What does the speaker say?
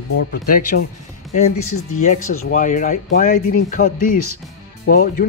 More protection. And this is the excess wire. Why I didn't cut this? Well, you're